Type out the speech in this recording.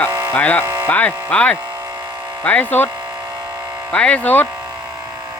ไปแล้วไปไป ไปสุด ไปสุด